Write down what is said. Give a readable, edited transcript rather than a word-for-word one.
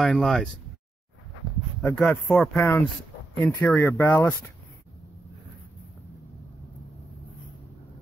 Lies. I've got 4 pounds interior ballast.